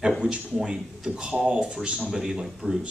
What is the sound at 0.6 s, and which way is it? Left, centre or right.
Speech, centre.